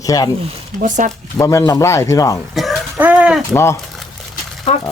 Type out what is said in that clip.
แคน บ่ซัด บ่แม่นน้ำลายพี่น้องเนาะ เอา